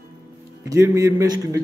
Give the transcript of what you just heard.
20-25 günlük